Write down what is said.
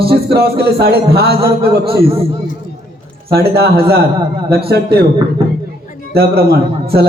बक्षीस क्रॉस केले, 10,500 रुपये बक्षीस, 10,500, लक्षात ठेव त्याप्रमाणे. चला.